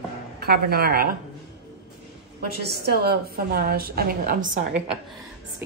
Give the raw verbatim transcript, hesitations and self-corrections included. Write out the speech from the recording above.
Carbonara, which is still a fromage. I mean, I'm sorry.